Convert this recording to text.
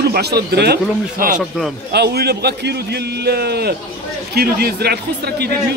ب 10 دراهم. كلهم اللي 10 دراهم. وإلا بغى كيلو ديال زريعه الخس راه كيدير.